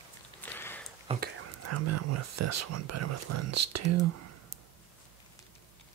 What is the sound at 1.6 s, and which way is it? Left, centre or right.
Speech, right.